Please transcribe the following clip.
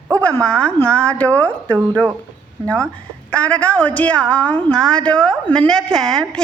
ဥပမာငါတို့သူတို့နော်။တာရကကိုကြည့်အောင်ငါတို့မနက်ဖြန်။